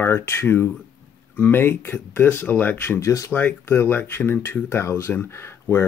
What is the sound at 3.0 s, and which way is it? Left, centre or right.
Speech, left.